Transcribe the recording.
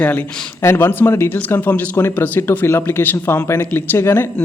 చేయాలి. And once మన details confirm చేసుకొని proceed to fill application form పైన క్లిక్ చేయగానే.